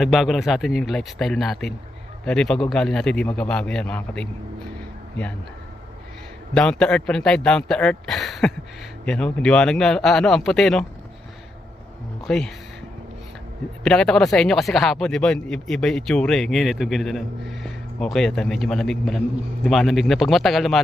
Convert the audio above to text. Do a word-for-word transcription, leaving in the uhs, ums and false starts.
Nagbago lang sa atin yung lifestyle natin. Pero yung pag-ugali natin, di magbabago yan, mga kateam. Yan. Down to earth pa rin tayo, down to earth. Yan oh, liwanag na, ah, ano, ang puti, no? Okay. Pinakita ko na sa inyo kasi kahapon, di ba, iba yung itsura eh. Ngayon, ito ganito na. Okay, at medyo malamig, malamig, lumalamig na. Pag matagal lumalamig.